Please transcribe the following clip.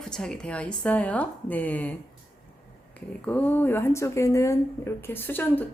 부착이 되어 있어요. 네. 그리고 이 한쪽에는 이렇게 수전도.